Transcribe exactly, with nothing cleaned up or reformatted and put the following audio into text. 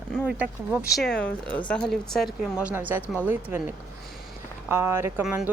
Ну і так вообще, взагалі в церкві можна взяти молитвенник. А рекомендую.